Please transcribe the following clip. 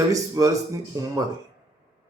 23 વર્ષની ઉંમરે.